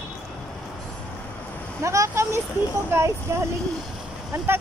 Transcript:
Nakakamiss dito, guys. Galing ang